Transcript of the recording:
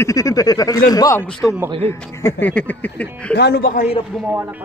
Ilan ba ang gustong makinig? Gaano ba kahirap gumawa ng